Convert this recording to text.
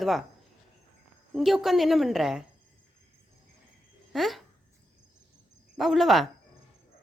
வா. இங்கே உட்காந்து என்ன பண்ணுற? ஆ, வா, உள்ள வா.